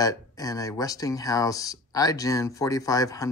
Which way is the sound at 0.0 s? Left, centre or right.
Centre.